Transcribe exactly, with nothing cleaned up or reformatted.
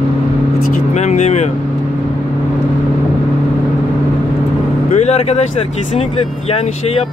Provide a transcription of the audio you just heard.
Hiç gitmem demiyor. Böyle arkadaşlar kesinlikle yani şey yap.